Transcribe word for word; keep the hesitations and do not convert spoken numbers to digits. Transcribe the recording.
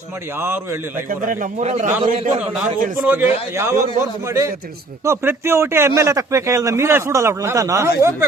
ಮಾಡಿ ಯಾರು ಹೇಳಿಲ್ಲ ಈ ಊರಲ್ಲಿ. ನಾನು ಒಬ್ಬನು- ನಾನು ಒಬ್ಬನು ಹೋಗಿ ಯಾವಾಗ ಫೋರ್ಸ್ ಮಾಡಿ. ప్రతి ఒక్కటి ఎమ్మెల్యే తక్కువ మీరే చూడాలి అంతానా? ಹೋಗ್ಬೇಕು.